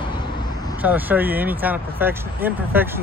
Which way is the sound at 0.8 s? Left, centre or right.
Centre.